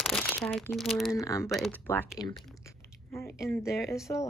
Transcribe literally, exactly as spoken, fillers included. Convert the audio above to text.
The shaggy one, um, but it's black and pink. Alright, and there is the